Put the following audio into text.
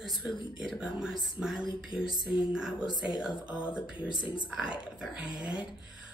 That's really it about my smiley piercing. I will say of all the piercings I ever had,